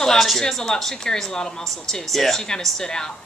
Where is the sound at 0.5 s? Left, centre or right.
Centre.